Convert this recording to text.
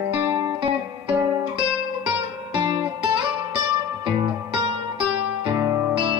(no speech)